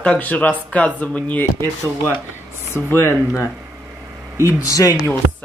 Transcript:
Также рассказывание этого Свена и Джениуса.